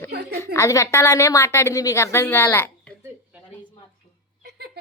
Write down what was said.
అది పెట్టాలనే మాట్లాడింది, మీకు అర్థం కాలే.